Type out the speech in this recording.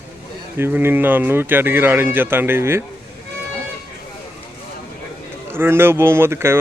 ఇవి నిన్న new category ఆడిన జత అండి. ఇవి రెండవ బహుమతి.